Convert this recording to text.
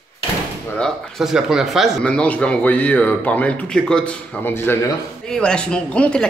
Voilà, ça c'est la première phase. Maintenant, je vais envoyer par mail toutes les cotes à mon designer. Et voilà, je suis remontée de la